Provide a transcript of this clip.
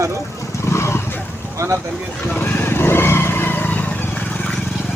వాహనాలు తనిఖీ చేస్తున్నారు.